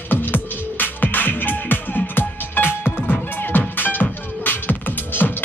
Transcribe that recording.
(no speech)